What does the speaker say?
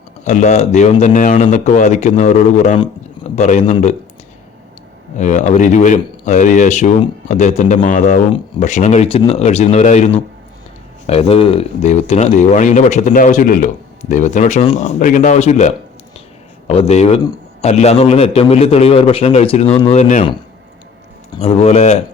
അല്ല, ദൈവം തന്നെയാണെന്നൊക്കെ വാദിക്കുന്നവരോട് ഖുർആൻ പറയുന്നുണ്ട്, അവരിരുവരും, അതായത് യേശുവും അദ്ദേഹത്തിന്റെ മാതാവും ഭക്ഷണം കഴിച്ചിരുന്നവരായിരുന്നു. അതായത് ദൈവമാണെങ്കിൽ ഭക്ഷണത്തിന്റെ ആവശ്യമില്ലല്ലോ, ദൈവത്തിന് ഭക്ഷണം കഴിക്കേണ്ട ആവശ്യമില്ല. അപ്പോൾ ദൈവം അല്ല എന്നുള്ളതിന് ഏറ്റവും വലിയ തെളിവ് അവർ ഭക്ഷണം കഴിച്ചിരുന്നു എന്ന് തന്നെയാണ്. അതുപോലെ.